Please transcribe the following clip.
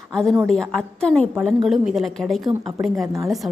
அதனுடைய அத்தனை பலன்களும் இதில் கிடைக்கும் அப்படிங்கிறதுனால.